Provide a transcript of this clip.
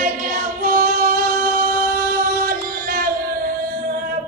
ضالا.